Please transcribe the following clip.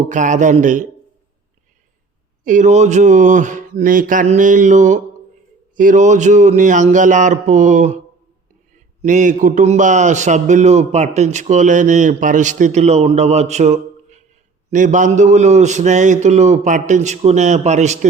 కాదండి. ఈరోజు నీ కన్నీళ్ళు, ఈరోజు నీ అంగలార్పు నీ కుటుంబ సభ్యులు పట్టించుకోలేని పరిస్థితిలో ఉండవచ్చు. నీ బంధువులు, స్నేహితులు పట్టించుకునే పరిస్థితి.